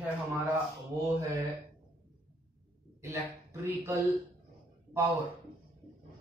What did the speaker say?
है हमारा वो है इलेक्ट्रिकल पावर।